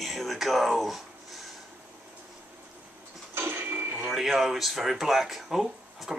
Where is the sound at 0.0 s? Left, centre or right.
Centre.